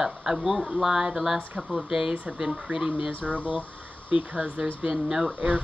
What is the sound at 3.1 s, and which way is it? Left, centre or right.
Speech, right.